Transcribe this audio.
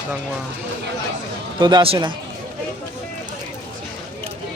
Dangwa. 2 dozen na.